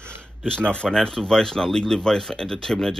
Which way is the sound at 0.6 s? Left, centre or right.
Left.